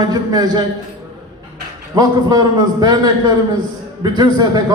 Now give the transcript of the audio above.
Gitmeyecek. Vakıflarımız, derneklerimiz, bütün STK.